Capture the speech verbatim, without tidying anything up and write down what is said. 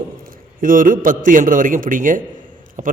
இது ஒரு பத்து என்ற வரைக்கும் பிடிங்க. அப்புறம்.